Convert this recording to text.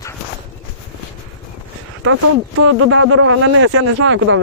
Та то туди дорога на низ, я не знаю, куди.